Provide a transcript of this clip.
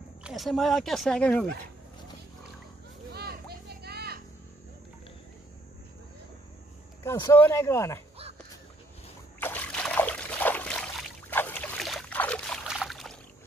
Essa é maior que a cega, João Vitor. Cansou, né, Grona?